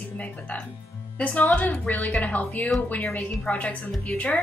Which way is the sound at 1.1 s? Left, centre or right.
Left.